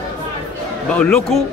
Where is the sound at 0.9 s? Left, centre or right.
Centre.